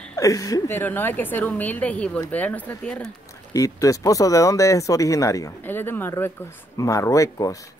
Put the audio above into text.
Pero no, hay que ser humildes y volver a nuestra tierra. ¿Y tu esposo de dónde es originario? Él es de Marruecos. Marruecos.